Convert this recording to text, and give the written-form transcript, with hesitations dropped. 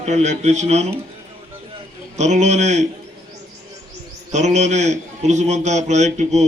Letter ఇచ్చినాను. త్వరలోనే పులుసుబొంత ప్రాజెక్టుకు